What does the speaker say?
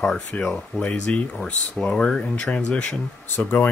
Car feel lazy or slower in transition. So going